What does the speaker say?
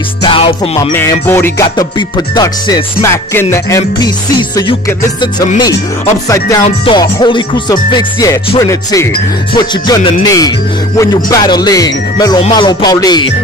Style from my man Bodie, got the beat production, smacking the MPC so you can listen to me. Upside down thought, holy crucifix, yeah, Trinity. It's what you're gonna need when you're battling Melo Malo Pauli.